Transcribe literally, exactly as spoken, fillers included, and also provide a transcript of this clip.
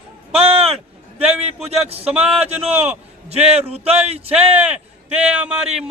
પણ દેવી પૂજક સમાજનો જે હૃદય છે તે અમારી.